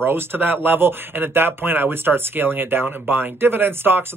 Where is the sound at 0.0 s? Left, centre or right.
Right.